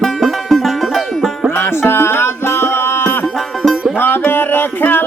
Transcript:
আসা যাওয়া ভবের খেলা।